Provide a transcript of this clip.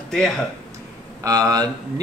Terra.